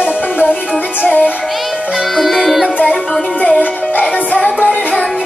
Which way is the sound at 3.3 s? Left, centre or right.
Left.